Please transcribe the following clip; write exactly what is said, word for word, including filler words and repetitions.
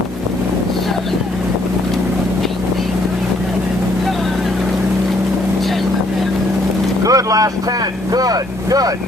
Good, last ten. Good, good.